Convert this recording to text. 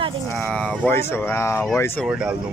हाँ, voice over डाल दूँगा।